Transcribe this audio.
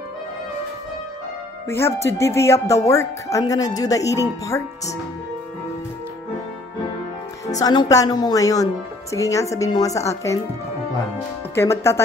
We have to divvy up the work. I'm gonna do the eating part. So, anong plano mo ngayon? Sige nga, sabihin mo nga sa akin. Ang plano. Okay, magtatanim.